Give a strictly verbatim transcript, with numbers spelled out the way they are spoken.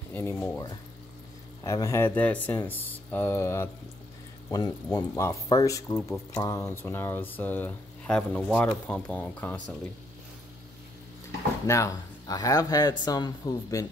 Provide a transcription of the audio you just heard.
anymore. I haven't had that since uh, when, when my first group of prawns, when I was uh, having the water pump on constantly. Now, I have had some who've been